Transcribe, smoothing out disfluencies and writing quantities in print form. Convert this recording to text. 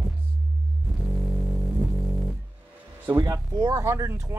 So we got 420.